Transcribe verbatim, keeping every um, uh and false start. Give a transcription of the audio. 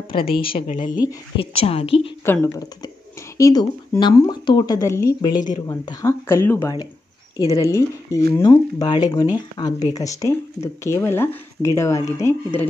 ಪ್ರದೇಶಗಳಲ್ಲಿ ಹೆಚ್ಚಾಗಿ ಕಂಡುಬರುತ್ತದೆ. ಇದು ನಮ್ಮ ತೋಟದಲ್ಲಿ ಬೆಳೆದಿರುವಂತಹ ಕಲ್ಲು ಬಾಳೆ. ಇದರಲ್ಲಿ ಇನ್ನೂ ಬಾಳೆಗೊನೆ ಆಗಬೇಕಷ್ಟೇ. ಇದು ಕೇವಲ ಗಿಡವಾಗಿದೆ. ಇದರಲ್ಲಿ.